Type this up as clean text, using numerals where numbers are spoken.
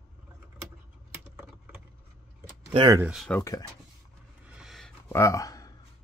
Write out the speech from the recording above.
There it is. Okay. Wow.